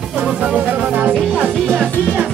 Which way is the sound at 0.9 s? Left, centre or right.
Right.